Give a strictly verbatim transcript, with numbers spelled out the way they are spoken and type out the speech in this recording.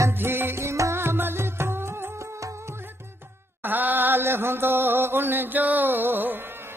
حال هوندو ان جو۔